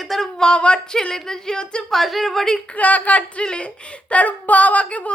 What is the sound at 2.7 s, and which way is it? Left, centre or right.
Speech, left.